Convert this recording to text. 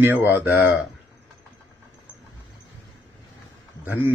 ಧನ್ಯವಾದ.